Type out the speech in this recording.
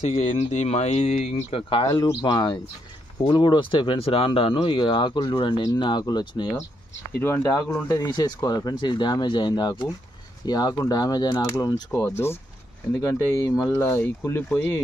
ఇక ఇంకా కాయలు పూలు కూడా వస్తాయి ఫ్రెండ్స్ రాను రాను. ఇక ఆకులు చూడండి ఎన్ని ఆకులు వచ్చినాయో. ఇటువంటి ఆకులు ఉంటే తీసేసుకోవాలి ఫ్రెండ్స్. ఇది డ్యామేజ్ అయింది ఆకు. ఈ ఆకును డ్యామేజ్ అయిన ఆకులు ఉంచుకోవద్దు, ఎందుకంటే ఈ మళ్ళీ ఈ కుళ్ళిపోయి.